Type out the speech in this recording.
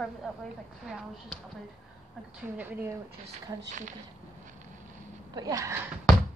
Upload like 3 hours just to upload like a 2-minute video, which is kind of stupid. But yeah.